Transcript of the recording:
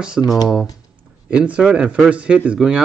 Arsenal insert, and first hit is going out.